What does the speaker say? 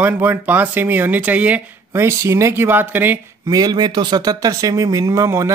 52.5 semi होनी चाहिए। वहीं सीने की बात करें मेल में तो 77 सेमी मिनिमम होना।